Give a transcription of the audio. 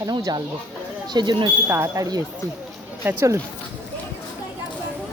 এখানেও জ্বালবো, সেই জন্য একটু তাড়াতাড়ি এসেছি। তা চলুন।